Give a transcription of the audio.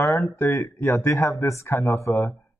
They have this kind of